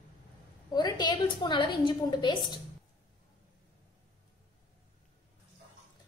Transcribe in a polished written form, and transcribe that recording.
1 table spoon அளவு இஞ்சி பூண்டு பேஸ்ட்.